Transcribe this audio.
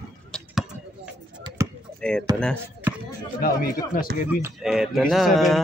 Eto na. Ito na, umiikot na si Kevin. Eto na.